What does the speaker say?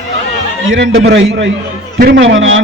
இரண்டு முறை திருமணமான.